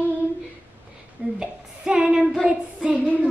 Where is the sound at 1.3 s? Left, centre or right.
Centre.